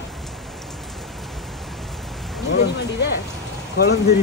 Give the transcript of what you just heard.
தெரிய மாட்டேங்குதே. குளம்.